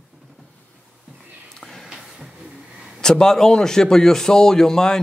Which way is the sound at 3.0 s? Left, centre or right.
Centre.